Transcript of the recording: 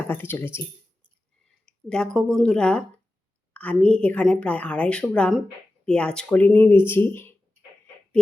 দেখাতে চলেছি। দেখো বন্ধুরা, আমি এখানে প্রায় 250 গ্রাম পেঁয়াজ কলি নিয়ে নিয়েছি।